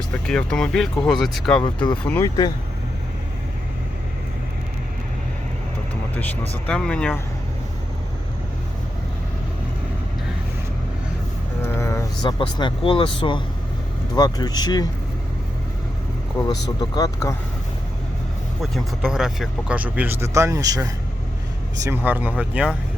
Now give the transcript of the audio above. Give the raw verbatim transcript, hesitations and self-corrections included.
Ось такий автомобіль, кого зацікавив, телефонуйте. Автоматичне затемнення. Е, Запасне колесо, два ключі, колесо докатка. Потім в фотографіях покажу більш детальніше. Всім гарного дня.